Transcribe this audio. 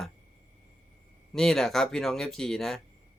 นี่แหละครับพี่น้อง FC นะ